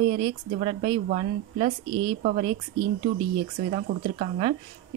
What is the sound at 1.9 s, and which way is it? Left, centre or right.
Speech, right.